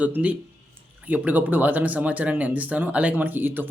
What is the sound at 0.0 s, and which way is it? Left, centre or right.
Speech, right.